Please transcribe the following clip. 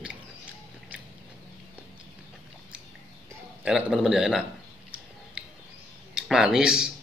Enak teman-teman ya, enak. Manis.